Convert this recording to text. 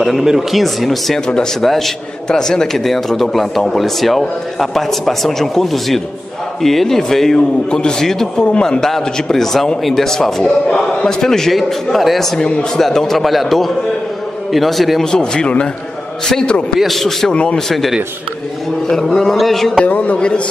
Número 15, no centro da cidade, trazendo aqui dentro do plantão policial a participação de um conduzido. E ele veio conduzido por um mandado de prisão em desfavor. Mas pelo jeito, parece-me um cidadão trabalhador e nós iremos ouvi-lo, né? Sem tropeço, seu nome e seu endereço. Meu nome é Gildeon Nogueira de